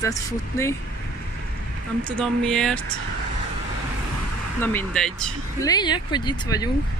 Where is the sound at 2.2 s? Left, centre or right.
Centre.